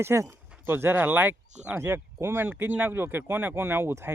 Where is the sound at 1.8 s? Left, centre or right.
Right.